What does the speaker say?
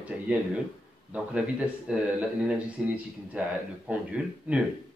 حتى هي nulle. Donc la vitesse, l'énergie cinétique نتاع le pendule nulle.